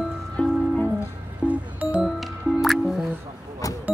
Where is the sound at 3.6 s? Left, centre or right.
Left.